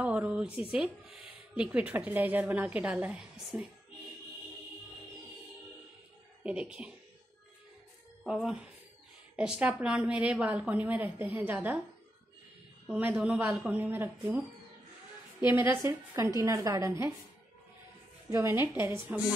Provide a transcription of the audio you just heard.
और उसी से लिक्विड फर्टिलाइज़र बना के डाला है इसमें। ये देखिए, और एक्स्ट्रा प्लांट मेरे बालकोनी में रहते हैं ज़्यादा, वो मैं दोनों बालकोनी में रखती हूँ। ये मेरा सिर्फ कंटेनर गार्डन है जो मैंने टेरेस में बना।